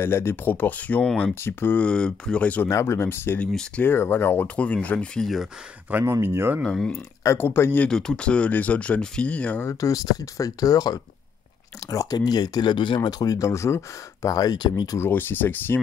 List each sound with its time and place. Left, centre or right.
0.0 s speech: left
1.9 s speech: centre
2.7 s speech: left; by 5.2 s centre
5.2 s speech: centre
5.9 s speech: right
6.6 s speech: centre
7.3 s speech: left
7.9 s speech: centre
9.7 s speech: left
14.3 s speech: left
15.0 s speech: left